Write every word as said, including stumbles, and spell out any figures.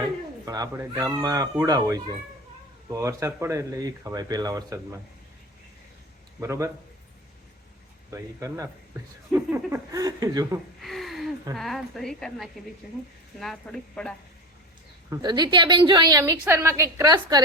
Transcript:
પણ આપણે ગામમાં પૂડા હોય છે, તો વરસાદ પડે એટલે એ ખવાય પહેલા વરસાદમાં, બરોબર? તો એ કરી નાખ જો. હા, તો એ કરી નાખી બીજું હું. ના થોડીક પડા. તો દિત્યાબેન જો અહીંયા મિક્સરમાં કંઈક ક્રશ કરે.